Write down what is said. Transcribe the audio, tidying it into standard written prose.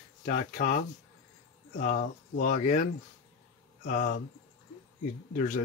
.com. Log in. There's a